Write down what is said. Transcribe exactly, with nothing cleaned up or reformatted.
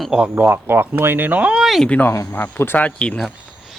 ออกดอกออกหน่วยน้อยๆพี่น้องหมากพุทราจีนครับ